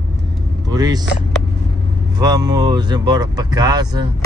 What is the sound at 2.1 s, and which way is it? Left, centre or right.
Speech, centre.